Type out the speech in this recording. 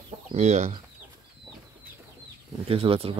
Iya. Oke, sobat.